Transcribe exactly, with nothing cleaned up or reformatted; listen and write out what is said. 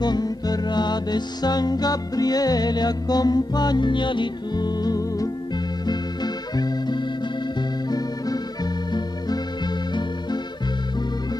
Contrade San Gabriele, accompagnali tu.